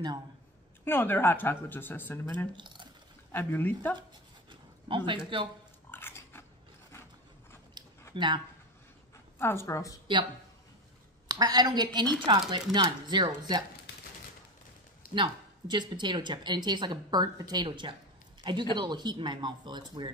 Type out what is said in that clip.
No. No, their hot chocolate just has cinnamon in. Abuelita. Oh, thank you. Nah. That was gross. Yep. I don't get any chocolate. None. Zero. Zip. No. Just potato chip. And it tastes like a burnt potato chip. I do get a little heat in my mouth, though. It's weird.